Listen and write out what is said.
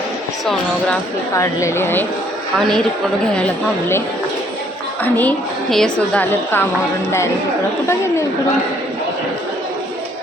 Sonography काढलेली आहे आणि रिपोर्ट घ्यायला थांबले आणि हे सुद्धा आले कामावरून डायरेक्ट इकडं. कुठं गेले इकडं?